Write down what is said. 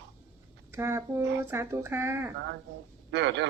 ค่ะปู่ สาธุค่ะ เด้อ เด้อ